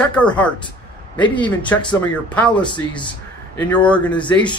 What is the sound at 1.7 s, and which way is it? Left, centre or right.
Speech, centre.